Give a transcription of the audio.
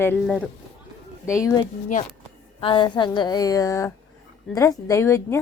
ಎಲ್ಲರೂ. ದೈವಜ್ಞ ಸಂಘ ಅಂದರೆ ದೈವಜ್ಞ.